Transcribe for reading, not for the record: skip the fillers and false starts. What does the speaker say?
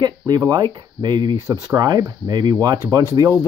Leave a like, maybe subscribe, maybe watch a bunch of the old